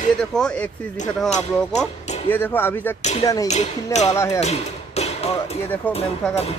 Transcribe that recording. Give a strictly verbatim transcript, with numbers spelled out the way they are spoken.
ये देखो एक चीज़ दिखाता हूँ आप लोगों को, ये देखो अभी तक खिला नहीं, ये खिलने वाला है अभी। और ये देखो मैं उठा कर दिखा।